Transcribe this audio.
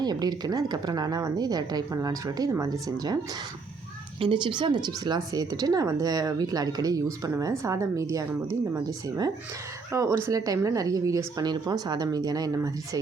எப்படி இருக்குன்னு. அதுக்கப்புறம் நானாக வந்து இதை ட்ரை பண்ணலான்னு சொல்லிட்டு இது மாதிரி செஞ்சேன். இந்த சிப்ஸு அந்த சிப்ஸ்லாம் சேர்த்துட்டு நான் வந்து வீட்டில் அடிக்கடி யூஸ் பண்ணுவேன். சாதம் மீதியாகும்போது இந்த மாதிரி செய்வேன். ஒரு சில டைமில் நிறைய வீடியோஸ் பண்ணியிருப்போம், சாதம் மீதியானா என்ன மாதிரி.